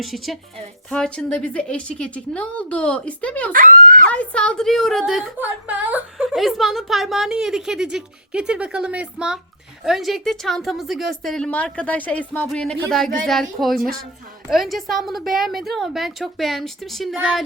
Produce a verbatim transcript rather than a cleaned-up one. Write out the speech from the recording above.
İçin. Evet. Tarçın da bize eşlik edecek. Ne oldu? İstemiyor musun? Ay, saldırıya uğradık. Parmağım. Esma'nın parmağını yedi kedicik. Getir bakalım Esma. Öncelikle çantamızı gösterelim arkadaşlar. Esma buraya ne kadar Biz böyle güzel bir koymuş. çanta. Önce sen bunu beğenmedin ama ben çok beğenmiştim. Şimdi Ben